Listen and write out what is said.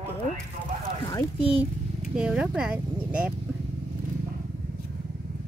Kiểu mỗi chi đều rất là đẹp.